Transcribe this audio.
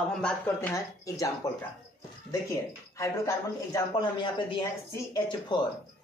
अब हम बात करते हैं एग्जाम्पल का। देखिए हाइड्रोकार्बन के एग्जाम्पल हम यहाँ पे दिए हैं CH4।